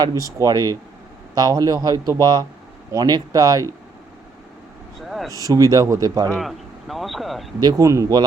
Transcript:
Service করে তাহলে হয়তো বা অনেকটাই সুবিধা হতে পারে। নমস্কার। দেখুন।